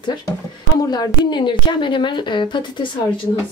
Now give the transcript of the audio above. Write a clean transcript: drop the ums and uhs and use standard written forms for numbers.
Hamurlar dinlenirken ben hemen patates harcını hazırlıyorum.